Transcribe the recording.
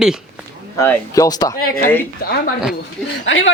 কি অবস্থা?